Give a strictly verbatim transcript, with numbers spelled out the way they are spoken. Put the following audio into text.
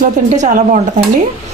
తింటే చాలా బాగుంటుందండి.